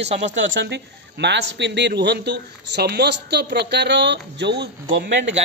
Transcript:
ସମସ୍ତେ ଅଛନ୍ତି, ମାସ୍କ ପିନ୍ଧି ରୁହନ୍ତୁ। ସମସ୍ତ ପ୍ରକାର ଯେଉଁ ଗଭର୍ଣ୍ଣମେଣ୍ଟ।